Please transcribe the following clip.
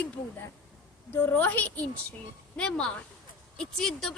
Буде. Дороги іншої нема. І цвіт добра.